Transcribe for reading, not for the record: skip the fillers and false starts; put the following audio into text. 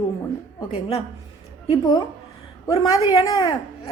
Room ஒன்று. ஓகேங்களா? இப்போது ஒரு மாதிரியான